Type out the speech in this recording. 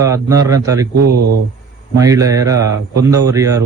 16ನೇ ತಾರೀಕು ಮಹಿಳೆಯರ ಕೊಂದವರಿಯಾರು.